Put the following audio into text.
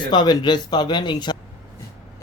পাবেন, ড্রেস পাবেন ইনশাআল্লাহ।